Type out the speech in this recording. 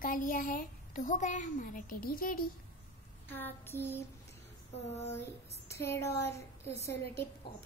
लिया है तो हो गया हमारा टेडी रेडी। हाँ कि थ्रेड और सेलो टेप।